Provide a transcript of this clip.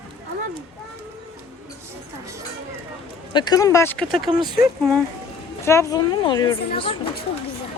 Ama Bakalım başka takımısı yok mu? Trabzonlu mu arıyoruz biz? Mesela bak bu çok güzel.